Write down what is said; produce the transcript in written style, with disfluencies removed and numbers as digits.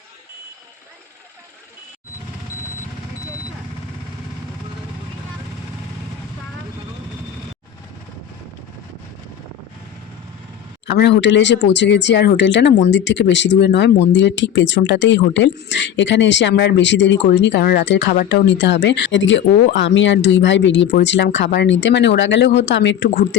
আমরা হোটেলে এসে পৌঁছে গেছি, আর হোটেলটা না মন্দির থেকে বেশি দূরে নয়, মন্দিরের ঠিক পেছনটাতেই হোটেল। এখানে এসে আমরা আর বেশি দেরি করিনি, কারণ রাতের খাবারটাও নিতে হবে। এদিকে ও, আমি আর দুই ভাই বেরিয়ে পড়েছিলাম খাবার নিতে, মানে ওরা গেলেও হতো, আমি একটু ঘুরতে।